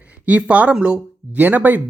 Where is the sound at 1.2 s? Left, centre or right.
Right.